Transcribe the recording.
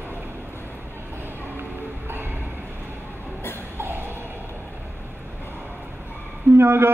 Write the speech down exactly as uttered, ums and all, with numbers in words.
Nyaga.